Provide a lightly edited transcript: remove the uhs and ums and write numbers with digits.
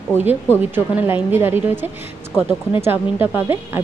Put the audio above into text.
ওই যে পবিত্র ওখানে লাইন দিয়ে দাঁড়িয়ে রয়েছে, কতক্ষণে চাউমিনটা পাবে। আর।